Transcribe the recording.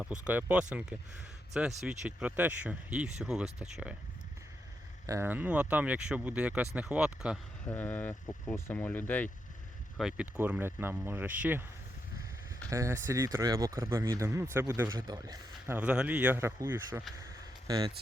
Пускає пасинки. Це свідчить про те, що їй всього вистачає. Ну, а там, якщо буде якась нехватка, попросимо людей, хай підкормлять нам, може, ще селітрою або карбамідом. Ну, це буде вже далі. А взагалі я рахую, що